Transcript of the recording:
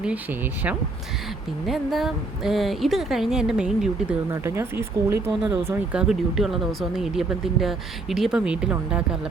ശേഷം പിന്നെ എന്താ, ഇത് കഴിഞ്ഞ് എന്റെ മെയിൻ ഡ്യൂട്ടി തീർന്നു കേട്ടോ. ഞാൻ ഈ സ്കൂളിൽ പോകുന്ന ദിവസവും ഇക്കാക്ക് ഡ്യൂട്ടി ഉള്ള ദിവസമൊന്നും ഇടിയപ്പം വീട്ടിലുണ്ടാക്കാറില്ല.